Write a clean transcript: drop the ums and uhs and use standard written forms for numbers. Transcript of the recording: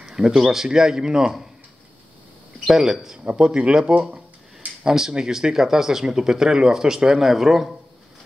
Με το βασιλιά γυμνό. Πέλετ. Από ό,τι βλέπω, αν συνεχιστεί η κατάσταση με το πετρέλαιο αυτό στο 1 ευρώ,